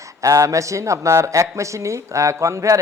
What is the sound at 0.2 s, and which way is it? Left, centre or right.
A man's voice, right.